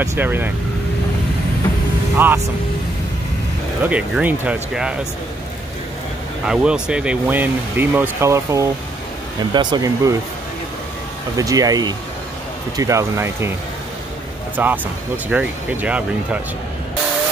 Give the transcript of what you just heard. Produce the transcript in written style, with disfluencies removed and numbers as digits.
Touched everything. Awesome. Look at Green Touch, guys. I will say they win the most colorful and best looking booth of the GIE for 2019. That's awesome. Looks great. Good job, Green Touch.